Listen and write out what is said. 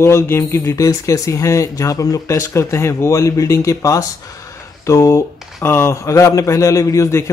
Overall game की details कैसी हैं, जहाँ पर हम लोग टेस्ट करते हैं वो वाली बिल्डिंग के पास। तो अगर आपने पहले वाले वीडियोस देखे।